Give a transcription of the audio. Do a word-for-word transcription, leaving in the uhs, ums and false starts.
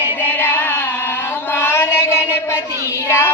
Balaganapathi.